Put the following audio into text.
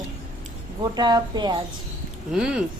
গোটা পেঁয়াজ।